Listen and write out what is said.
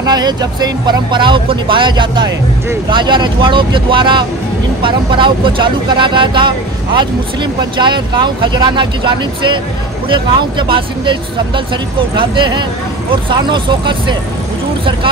है जब से इन परंपराओं को निभाया जाता है। राजा रजवाड़ों के द्वारा इन परंपराओं को चालू करा गया था। आज मुस्लिम पंचायत गांव खजराना की जानिब से पूरे गांव के बासिंदे इस संदल शरीफ को उठाते हैं और शानो शौकत से हुजूर सरकार।